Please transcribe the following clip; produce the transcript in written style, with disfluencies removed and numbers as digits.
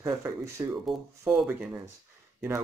Perfectly suitable for beginners. You know,